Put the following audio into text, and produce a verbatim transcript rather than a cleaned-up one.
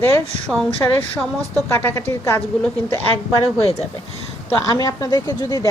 সংসারের সমস্ত কাটাকাটির কাজগুলো কিন্তু একবারে হয়ে যাবে। তো আমি আপনাদেরকে যদি